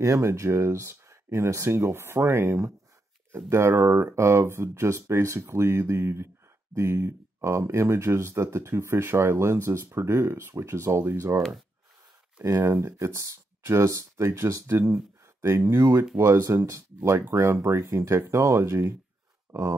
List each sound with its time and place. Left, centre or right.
0.0 s speech: right
12.5 s speech: right
16.5 s speech: right
19.5 s a sound: right